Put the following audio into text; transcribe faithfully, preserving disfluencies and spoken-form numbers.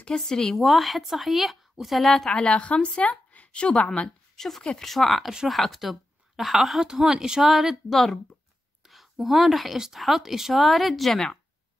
الكسري واحد صحيح وثلاث على خمسة. شو بعمل؟ شوفوا كيف شو شو راح أكتب. راح أحط هون إشارة ضرب، وهون راح أحط إشارة جمع.